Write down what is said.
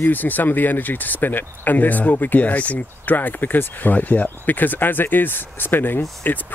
Using some of the energy to spin it, and this will be creating drag because as it is spinning, it's